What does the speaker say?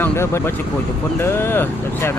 น้องเด้อเบิดสุขุทุกคนเด้อแซ่บๆ.